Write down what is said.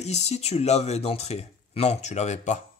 Ici, tu l'avais d'entrée. Non, tu l'avais pas.